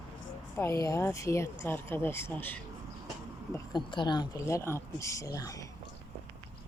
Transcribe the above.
Bayağı fiyatlı arkadaşlar. Bakın karanfiller 60 lira.